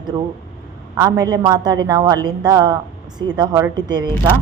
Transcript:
ಆಮೇಲೆ ಮಾತಾಡಿ ನಾವು ಅಲ್ಲಿಂದ ಸೀದಾ ಹೊರಟಿದ್ದೇವೆ ಈಗ.